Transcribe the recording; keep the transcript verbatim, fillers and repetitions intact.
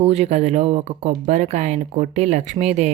పూజ గదిలో ఒక కొబ్బరికాయను కొట్టి లక్ష్మీదేవి.